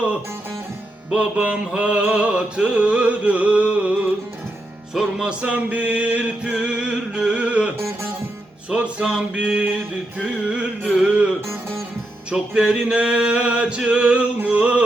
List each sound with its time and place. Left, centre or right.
1.1 s music: centre
7.8 s music: right
8.7 s a sound: centre
10.2 s music: centre
11.3 s music: right
12.3 s music: centre